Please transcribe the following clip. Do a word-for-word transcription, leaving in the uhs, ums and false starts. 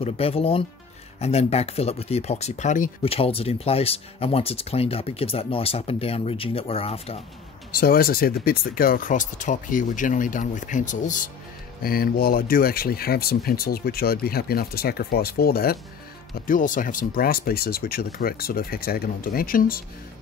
Put a bevel on, and then backfill it with the epoxy putty, which holds it in place. And once it's cleaned up, it gives that nice up and down ridging that we're after. So as I said, the bits that go across the top here were generally done with pencils. And while I do actually have some pencils, which I'd be happy enough to sacrifice for that, I do also have some brass pieces, which are the correct sort of hexagonal dimensions.